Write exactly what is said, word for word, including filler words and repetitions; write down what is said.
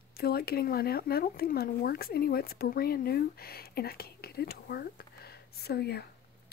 feel like getting mine out, and I don't think mine works anyway. It's brand new, and I can't get it to work. So yeah.